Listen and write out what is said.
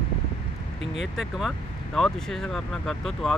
ඉතින් ඒත් එක්කම තවත් විශේෂ කාරණාවක් ගත්තොත්.